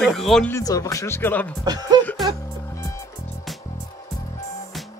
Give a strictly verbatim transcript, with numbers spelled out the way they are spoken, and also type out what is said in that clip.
Des grandes lignes, ça va marcher jusqu'à là-bas.